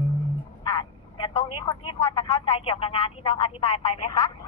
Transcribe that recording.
แต่ตรงนี้คุณพี่พอจะเข้าใจเกี่ยวกับงานที่น้องอธิบายไปไหมคะ?